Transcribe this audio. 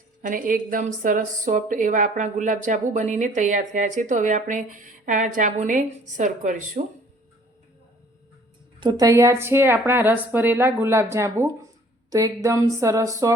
અને એકદમ સરસ સોફ્ટ એવા આપણા ગુલાબજાંબુ બનીને તૈયાર થયા છે. તો હવે આપણે આ જાંબુને સર્વ કરીશું. તો તૈયાર છે આપણા રસ ભરેલા ગુલાબજાંબુ. તો એકદમ સરસ સોફ્ટ.